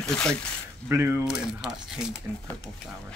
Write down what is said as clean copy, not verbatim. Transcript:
It's like blue and hot pink and purple flowers.